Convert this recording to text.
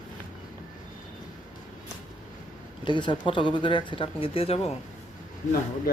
এটা কি sir photocopy করে এক সেট আপনাকে দিয়ে যাব? না, ওটা।